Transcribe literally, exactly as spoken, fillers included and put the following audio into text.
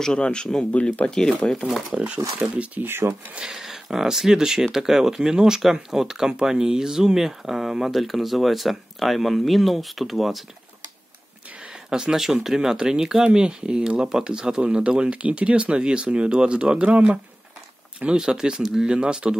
Раньше, но были потери, поэтому решил приобрести еще. Следующая такая вот миношка от компании Izumi. Моделька называется Ayman Minnow сто двадцать. Оснащен тремя тройниками, и лопата изготовлена довольно-таки интересно. Вес у нее двадцать два грамма. Ну и, соответственно, длина сто